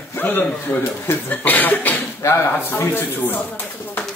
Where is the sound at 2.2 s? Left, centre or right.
Left.